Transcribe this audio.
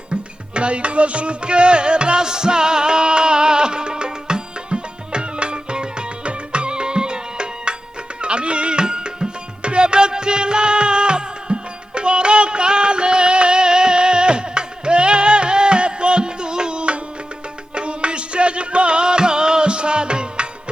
নাইকো সুখের আশা। আমি ভেবেছিলাম পরকালে এ বন্ধু তুমি শেষ ভরসারি।